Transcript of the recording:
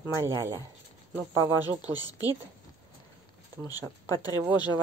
Маляля. Ну, повожу, пусть спит. Потому что потревожила.